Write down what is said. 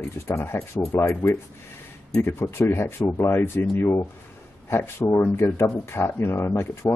He's just done a hacksaw blade width. You could put two hacksaw blades in your hacksaw and get a double cut, you know, and make it twice.